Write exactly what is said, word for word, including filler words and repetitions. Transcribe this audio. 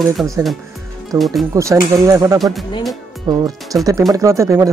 गए कम से कम। तो टिंकू साइन कर रहा है फटाफट और चलते पेमेंट करवाते हैं। पेमेंट।